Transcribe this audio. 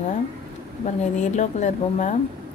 பாருங்கள், இது yellow colour பொம்மை.